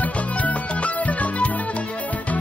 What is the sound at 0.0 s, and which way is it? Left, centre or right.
Music, left.